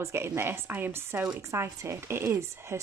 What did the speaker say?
Was getting this. I am so excited. It is her